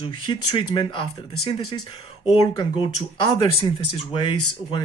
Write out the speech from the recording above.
Heat treatment after the synthesis, or we can go to other synthesis ways when